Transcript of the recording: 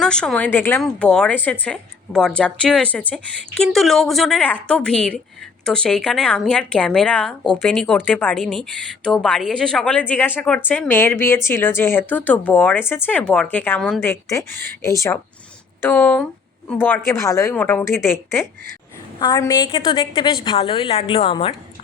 সময় দেখলাম বর এসেছে, বরযাত্রীও এসেছে, কিন্তু লোকজনের এত ভিড়, তো সেইখানে আমি আর ক্যামেরা ওপেনই করতে পারিনি। তো বাড়ি এসে সকলে জিজ্ঞাসা করছে, মেয়ের বিয়ে ছিল যেহেতু, তো বর এসেছে, বরকে কেমন দেখতে এইসব। তো বরকে ভালোই মোটামুটি দেখতে, আর মেয়েকে তো দেখতে বেশ ভালোই লাগলো আমার।